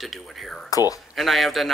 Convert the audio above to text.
To do it here. Cool. And I have the